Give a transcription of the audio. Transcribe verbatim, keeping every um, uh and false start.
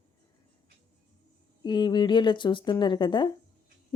ఈ వీడియోలో చూస్తున్నారు కదా.